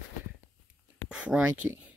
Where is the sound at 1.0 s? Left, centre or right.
Centre.